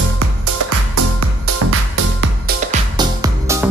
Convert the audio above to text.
(no speech)